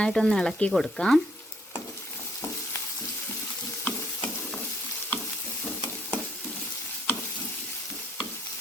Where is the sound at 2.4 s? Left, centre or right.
Left.